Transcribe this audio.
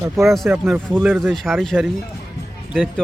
তারপর আছে আপনার ফুলের যে সারি সারি দেখতে।